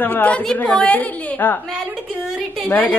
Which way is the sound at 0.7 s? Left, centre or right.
Centre.